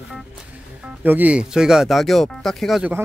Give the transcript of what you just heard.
여기 저희가 낙엽 딱 해가지고.